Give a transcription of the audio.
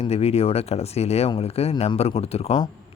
இந்த வீடியோவோட கடைசியிலேயே உங்களுக்கு நம்பர் கொடுத்துருக்கோம்.